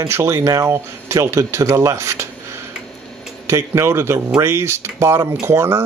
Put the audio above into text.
Essentially now tilted to the left. Take note of the raised bottom corner.